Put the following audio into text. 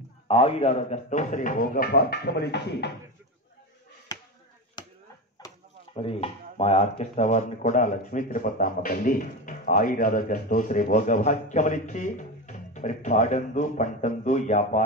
ఆయురారోగ్య శ్రీ భోగభాగ్యములిచ్చి మరి మా ఆర్కెస్ట్రా వారిని కూడా లక్ష్మీ తిరుపతమ్మ తల్లి ఆయురారోగ్య శ్రీ భోగభాగ్యములిచ్చి మరి పాడందు పంటందు వ్యాపార.